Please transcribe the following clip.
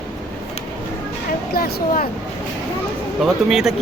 I'm class 1. বাবা, তুমি এটা কি?